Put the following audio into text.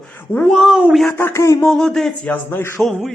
Вау, я такий молодець! Я знайшов.